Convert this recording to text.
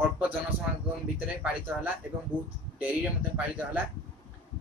ଅଳ୍ପ ଜନସମାଗମ ଭିତରେ ପାଳିତ ହେଲା ଏବଂ ବହୁତ ଡେରିରେ ମଧ୍ୟ ପାଳିତ ହେଲା।